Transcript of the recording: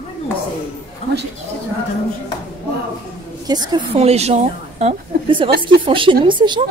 Moi, j'ai kiffé, tu peux t'allonger. Qu'est-ce que font les gens, hein? On peut savoir ce qu'ils font chez nous, ces gens?